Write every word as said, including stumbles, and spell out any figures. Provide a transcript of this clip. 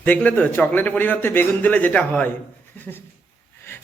দেখলে তো, চকলেটের পরিবর্তে বেগুন দিলে যেটা হয়।